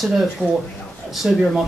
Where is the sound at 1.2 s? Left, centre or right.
Centre.